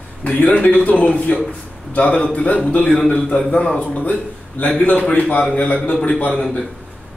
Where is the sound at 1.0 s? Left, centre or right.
Left.